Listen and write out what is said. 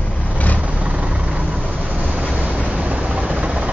(no speech)